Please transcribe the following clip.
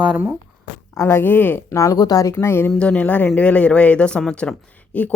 వారము, అలాగే 4వ తారీఖున 8వ నెల 2025 సంవత్సరం. ఈ.